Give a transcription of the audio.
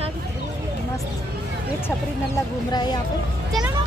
मस्त ये छपरी नल्ला घूम रहा है यहाँ पे। चलो ना।